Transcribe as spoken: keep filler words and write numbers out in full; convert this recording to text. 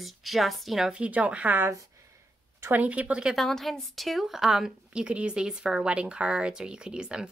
Just, you know, if you don't have twenty people to give Valentine's to, um, you could use these for wedding cards, or you could use them.